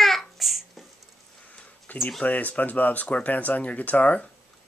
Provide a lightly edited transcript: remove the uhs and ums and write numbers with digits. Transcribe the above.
Can you play SpongeBob SquarePants on your guitar?